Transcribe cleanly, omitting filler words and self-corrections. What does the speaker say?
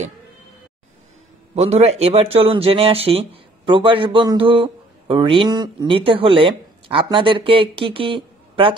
বন্ধুরা, এবার চলুন জেনে আসি প্রবাস বন্ধু ঋণ নিতে হলে আপনাদেরকে কি কি।